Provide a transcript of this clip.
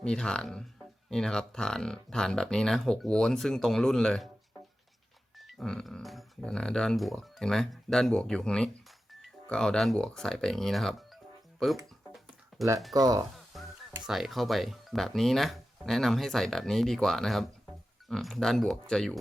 มีฐานนี่นะครับฐานแบบนี้นะ 6 โวลต์ซึ่งตรงรุ่นเลย เดี๋ยวนะด้านบวกเห็นไหมด้านบวกอยู่ตรงนี้ ก็เอาด้านบวกใส่ไปอย่างนี้นะครับ ปึ๊บ และก็ ใส่เข้าไปแบบนี้นะ แนะนำให้ใส่แบบนี้ดีกว่านะครับ ด้านบวกจะอยู่